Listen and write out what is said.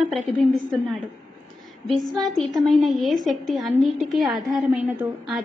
ప్రతిబింబిస్తున్నాడు. విశ్వాతీతమైన ఏ శక్తి అన్నిటికీ ఆధారమైనదో ఆ